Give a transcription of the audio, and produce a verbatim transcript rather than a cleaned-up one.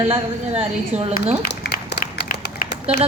കൃതജ്ഞത അറിയിച്ചുകൊള്ളുന്നു. തുടർന്ന്.